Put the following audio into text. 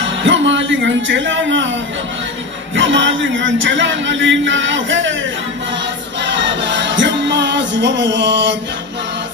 Noma lingangitshelanga, noma lingangitshelanga lina, hey. Ngiyamazi ubaba wami.